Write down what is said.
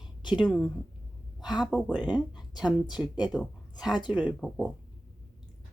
기릉 화복을 점칠 때도 사주를 보고.